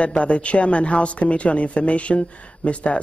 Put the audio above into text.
By the Chairman, House Committee on Information, Mr.